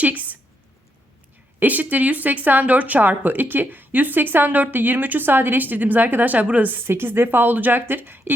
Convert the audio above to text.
X eşittir 184 çarpı 2. 184'te 23'ü sadeleştirdiğimiz arkadaşlar burası 8 defa olacaktır.